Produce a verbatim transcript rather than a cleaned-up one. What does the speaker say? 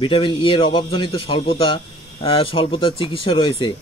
Vitamin E এর অভাবজনিত স্বল্পতা স্বল্পতার চিকিৎসা রয়েছে।